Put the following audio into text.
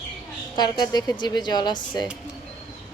কার কার দেখে জিভে জল আসছে?